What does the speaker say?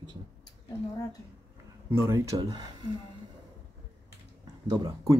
No raczej. No Rachel. No. Dobra, kuń.